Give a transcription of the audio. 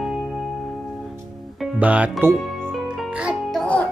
Batu. Batu.